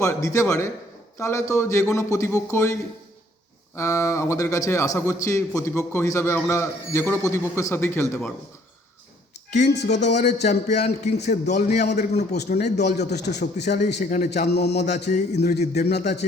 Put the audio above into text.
দিতে পারে, তাহলে তো যে কোনো প্রতিপক্ষই আমাদের কাছে, আশা করছি প্রতিপক্ষ হিসাবে আমরা যে কোনো প্রতিপক্ষের সাথেই খেলতে পারবো। কিংস গতবারের চ্যাম্পিয়ন, কিংসের দল নিয়ে আমাদের কোনো প্রশ্ন নেই, দল যথেষ্ট শক্তিশালী। সেখানে চাঁদ মোহাম্মদ আছে, ইন্দ্রজিৎ দেবনাথ আছে।